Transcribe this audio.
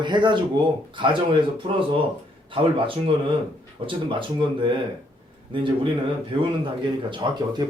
해가지고 가정을 해서 풀어서 답을 맞춘 거는 어쨌든 맞춘 건데, 근데 이제 우리는 배우는 단계니까 정확히 어떻게.